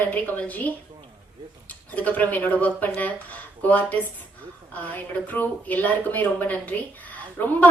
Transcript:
நன்றி கமல்ஜி. அதுக்கப்புறம் என்னோட ஒர்க் பண்ண கோ ஆர்டிஸ்ட், என்னோட க்ரூ எல்லாருக்குமே ரொம்ப நன்றி. ரொம்ப.